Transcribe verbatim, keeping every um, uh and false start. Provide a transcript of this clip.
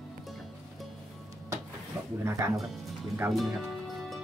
ก็บูรณาการเอาครับเป็นกาวยิงนะครับ